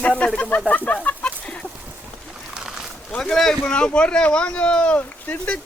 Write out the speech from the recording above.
எடுக்க மாட்டாங்க. ஓகே, இப்போ நான் போடுறேன், வாங்க. திண்டு.